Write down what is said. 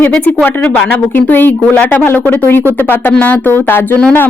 ভেবেছি কোয়ার্টারে বানাবো, কিন্তু এই গোলাটা ভালো করে তৈরি করতে পারতাম না, তো তার জন্য না।